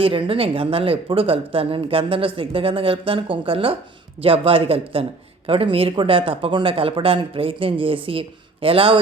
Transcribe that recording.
ఈ రెండు నేను గంధంలో ఎప్పుడూ కలుపుతాను. నేను గంధంలో స్నిగ్ధ గంధం కలుపుతాను, కుంకంలో జవ్వాది కలుపుతాను. కాబట్టి మీరు కూడా తప్పకుండా కలపడానికి ప్రయత్నం చేసి ఎలా.